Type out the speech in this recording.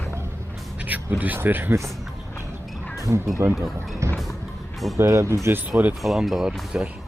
Küçük Budistlerimiz. Buradan devam. Burada herhalde ücretsiz tuvalet falan da var, güzel.